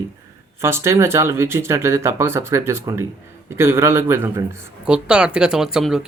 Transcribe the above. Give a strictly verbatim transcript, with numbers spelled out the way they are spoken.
First time నా channel వీక్షించినట్లయితే తప్పక subscribe చేసుకోండి. ఇక వివరాల్లోకి వెళ్దాం ఫ్రెండ్స్. కొత్త ఆర్థిక సంవత్సరంలోకి.